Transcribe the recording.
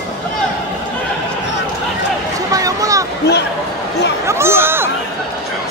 제발 연문아! 우와! 우와! 연문아!